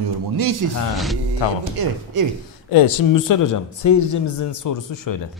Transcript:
Onu. Neyse. Ha, tamam. Evet. Evet, şimdi Mürsel Hocam, seyircimizin sorusu şöyle.